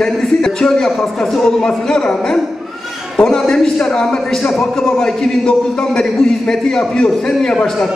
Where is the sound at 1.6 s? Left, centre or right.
Centre.